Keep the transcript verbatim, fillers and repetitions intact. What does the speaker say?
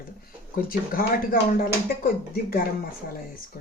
కొంచెం ఘాటుగా ఉండాలంటే కొద్ది గరం మసాలా వేసుకోండి.